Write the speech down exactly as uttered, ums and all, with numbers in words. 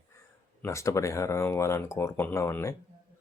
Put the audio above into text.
నష్టపరిహారం ఇవ్వాలని కోరుకుంటున్నామండి.